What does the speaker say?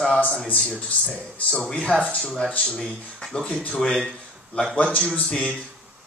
Us and it's here to stay. So we have to actually look into it like what Jews did.